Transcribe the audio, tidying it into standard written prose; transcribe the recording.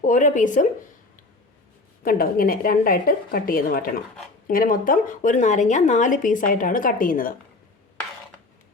ഓരോ പീസും കണ്ടോ ഇങ്ങനെ രണ്ടായിട്ട് കട്ട് ചെയ്ത് മാറ്റണം. അങ്ങനെ മൊത്തം ഒരു നാരങ്ങ 4 പീസായിട്ടാണ് കട്ട് ചെയ്യുന്നത്.